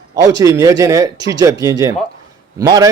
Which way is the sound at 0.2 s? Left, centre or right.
Centre.